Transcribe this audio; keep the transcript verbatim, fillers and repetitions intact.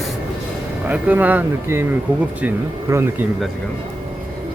깔끔한 느낌, 고급진 그런 느낌입니다, 지금.